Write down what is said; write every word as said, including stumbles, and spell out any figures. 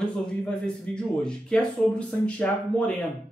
Resolvi fazer esse vídeo hoje, que é sobre o Santiago Moreno.